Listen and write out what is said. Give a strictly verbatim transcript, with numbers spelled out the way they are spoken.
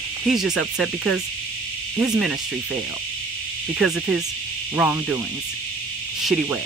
He's just upset because his ministry failed, because of his wrongdoings, shitty way.